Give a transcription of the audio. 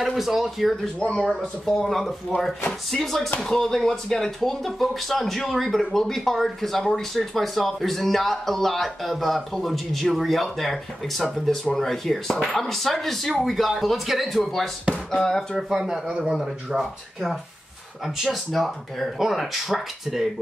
It was all here. There's one more. It must have fallen on the floor. Seems like some clothing. Once again, I told him to focus on jewelry, but it will be hard because I've already searched myself. There's not a lot of Polo G jewelry out there except for this one right here. So I'm excited to see what we got, but let's get into it, boys. After I find that other one that I dropped. God, I'm just not prepared. I'm on a trek today, boys.